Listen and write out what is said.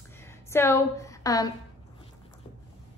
So